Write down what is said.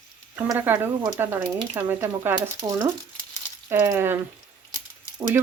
നമ്മുടെ കടുക് പൊട്ടാൻ തുടങ്ങി സമയത്ത് നമുക്ക് അര സ്പൂണ് ഉലുവ.